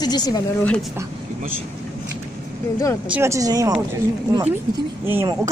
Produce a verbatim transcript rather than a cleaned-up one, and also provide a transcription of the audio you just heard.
自身が呪われてた。マジ？ね、どうなったの？違う違う違う、今。見てみ見てみ。いや、今。